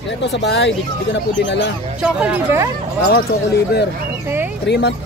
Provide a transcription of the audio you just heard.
Ito sa bahay, di ko na po dinala. Choco liver? Oo, choco liver. Okay. 3 month.